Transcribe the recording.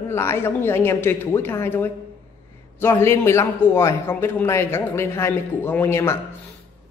Lãi giống như anh em chơi thú X2 thôi. Rồi lên 15 cụ rồi, không biết hôm nay gắng được lên 20 cụ không anh em ạ.